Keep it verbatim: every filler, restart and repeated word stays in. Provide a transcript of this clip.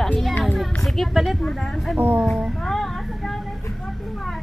Sige, palit mo daan. Ay, Oh.